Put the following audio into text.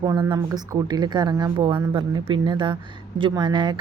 പോകണം, നമുക്ക് സ്കൂട്ടിയിൽ കറങ്ങാൻ പോകാമെന്ന് പറഞ്ഞ്. പിന്നെ ഇതാ ജുമാനായ.